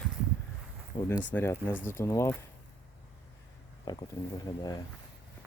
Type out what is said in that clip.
Один снаряд не здетонував. Так от він виглядає.